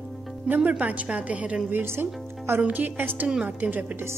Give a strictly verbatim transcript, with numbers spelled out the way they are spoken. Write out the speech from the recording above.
Number पाँच पे आते हैं रणवीर सिंह और उनकी एस्टन मार्टिन रैपिडस।